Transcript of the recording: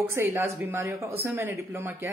से इलाज बीमारियों का, उसमें मैंने डिप्लोमा किया।